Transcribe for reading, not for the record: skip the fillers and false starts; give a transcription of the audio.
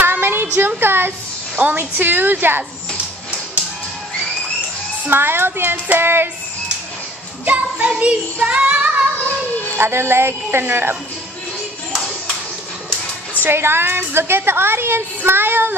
How many jhumkas? Only two, Jazz. Smile, dancers. Other leg, then up. Straight arms. Look at the audience. Smile.